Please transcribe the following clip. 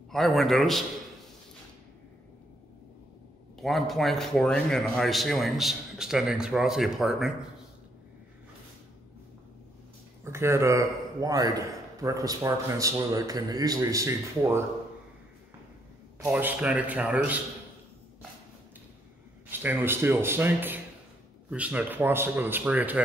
High windows, blonde plank flooring and high ceilings extending throughout the apartment. Look at a wide breakfast bar peninsula that can easily seat four. Polished granite counters, stainless steel sink, gooseneck faucet with a spray attachment.